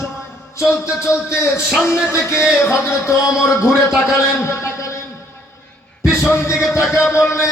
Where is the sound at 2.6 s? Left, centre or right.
Left.